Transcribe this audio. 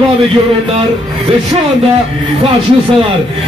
Devam ediyor onlar ve şu anda karşınızdalar.